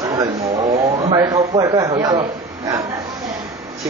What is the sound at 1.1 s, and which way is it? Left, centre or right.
Speech, centre.